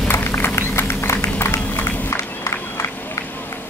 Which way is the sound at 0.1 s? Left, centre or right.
Left.